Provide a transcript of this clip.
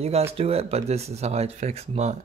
You guys do it, but this is how I fix mine.